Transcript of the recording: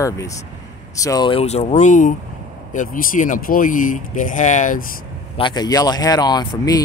So it was a rule, if you see an employee that has like a yellow hat on, for me,